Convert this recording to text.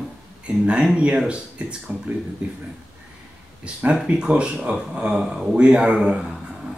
In 9 years, it's completely different. It's not because of we are.